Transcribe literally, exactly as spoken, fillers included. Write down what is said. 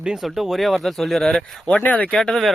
அப்படின்னு சொல்லிட்டு ஒரே வார்த்தை சொல்லிடுறாரு. உடனே அதை கேட்டது வேற.